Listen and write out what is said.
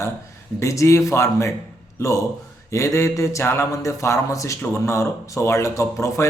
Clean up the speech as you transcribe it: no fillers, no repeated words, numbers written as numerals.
డిజీ ఫార్మెట్లో ఏదైతే చాలామంది ఫార్మసిస్టులు ఉన్నారో, సో వాళ్ళ యొక్క ప్రొఫైల్.